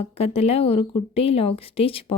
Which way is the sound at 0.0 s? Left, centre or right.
Left.